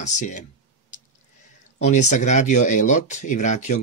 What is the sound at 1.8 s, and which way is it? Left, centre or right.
Speech, left.